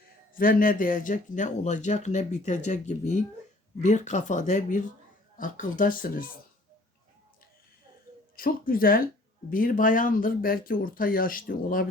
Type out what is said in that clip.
Ve ne diyecek, ne olacak, ne bitecek gibi bir kafada, bir akıldasınız. Çok güzel bir bayandır. Belki orta yaşlı olabilir.